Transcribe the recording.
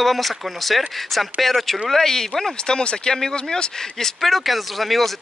Vamos a conocer San Pedro Cholula y bueno, estamos aquí, amigos míos, y espero que a nuestros amigos de